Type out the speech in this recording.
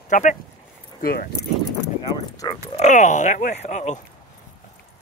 Drop it. Good. And now we're, oh, that way. Uh-oh.